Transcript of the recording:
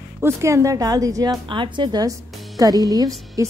उसके अंदर डाल दीजिए आप 8 से 10 करी लीव्स।